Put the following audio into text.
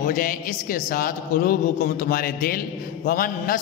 हो जाएं इसके साथ, कुलूबुकुम तुम्हारे दिल, वमन।